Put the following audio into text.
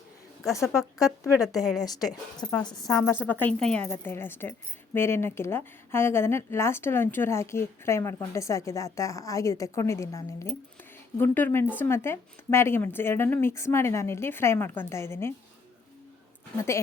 ಸ್ವಲ್ಪ ಕತ್ತು ಬಿಡುತ್ತೆ ಹೇಳಿ ಅಷ್ಟೇ, ಸ್ವಲ್ಪ ಸಾಂಬಾರು ಸ್ವಲ್ಪ ಕಹಿ ಕಹಿ ಆಗುತ್ತೆ ಹೇಳಿ ಅಷ್ಟೇ, ಬೇರೆ ಏನಕ್ಕಿಲ್ಲ. ಹಾಗಾಗಿ ಅದನ್ನು ಲಾಸ್ಟಲ್ಲಿ ಒಂಚೂರು ಹಾಕಿ ಫ್ರೈ ಮಾಡಿಕೊಂಡ್ರೆ ಸಾಕಿದೆ. ಆತ ಆಗಿದೆ, ತೆಕ್ಕೊಂಡಿದ್ದೀನಿ ನಾನಿಲ್ಲಿ. ಗುಂಟೂರು ಮೆಣಸು ಮತ್ತು ಬ್ಯಾಡಗಿ ಮೆಣಸು ಎರಡನ್ನೂ ಮಿಕ್ಸ್ ಮಾಡಿ ನಾನಿಲ್ಲಿ ಫ್ರೈ ಮಾಡ್ಕೊತಾ ಇದ್ದೀನಿ. ಮತ್ತು.